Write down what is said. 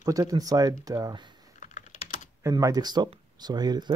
Put it inside in my desktop. So here it